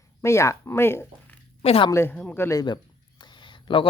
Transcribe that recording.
ไม่อยากไม่ทำเลยมันก็เลยแบบ เราก็